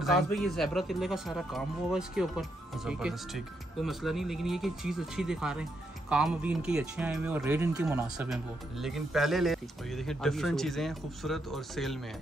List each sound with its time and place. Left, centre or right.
0.0 s speech: centre